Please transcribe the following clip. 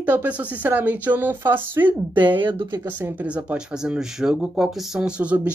Então, pessoal, sinceramente, eu não faço ideia do que essa empresa pode fazer no jogo, qual que são os seus objetivos.